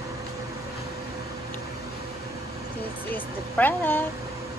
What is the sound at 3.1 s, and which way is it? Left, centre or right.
Speech, centre.